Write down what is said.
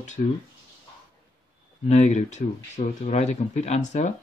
To negative 2. So to write a complete answer,